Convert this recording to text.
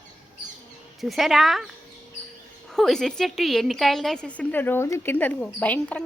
చూసారా ఉసిరి చెట్టు ఎన్ని కాయలు కాసేసిందో రోజు కింద అదిగో భయంకరంగా.